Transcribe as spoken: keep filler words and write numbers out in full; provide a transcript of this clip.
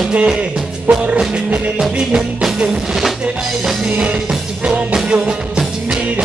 Que porque tiene movimiento que se baila así como yo. Mira.